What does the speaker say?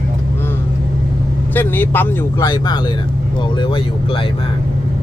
เส้นนี้ปั๊มอยู่ไกลมากเลยนะบอกเลยว่าอยู่ไกลมาก